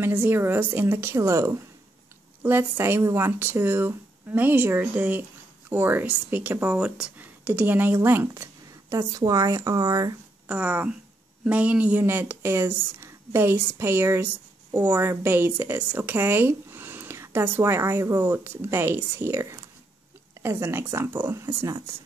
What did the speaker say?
Many zeros in the kilo. Let's say we want to measure or speak about the DNA length. That's why our main unit is base pairs or bases, okay? That's why I wrote base here as an example. It's not.